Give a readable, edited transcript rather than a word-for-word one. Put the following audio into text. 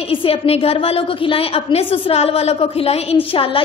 इसे अपने घर वालों को खिलाएं, अपने ससुराल वालों को खिलाएं, इंशाल्लाह।